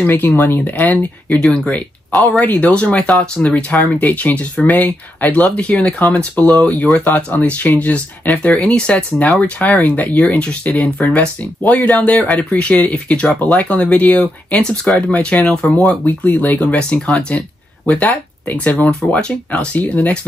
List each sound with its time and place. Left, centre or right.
0.0 s speech: left
0.7 s speech: left
15.6 s speech: centre
16.1 s speech: left